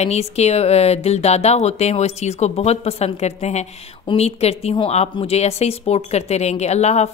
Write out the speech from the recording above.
Chinese के दिलदादा होते हैं वो इस चीज़ को बहुत पसंद करते हैं। उम्मीद करती हूँ आप मुझे ऐसे ही सपोर्ट करते रहेंगे। अल्लाह।